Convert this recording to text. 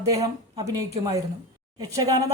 അദ്ദേഹം അഭിനയിക്കുമായിരുന്നു. യക്ഷഗാന.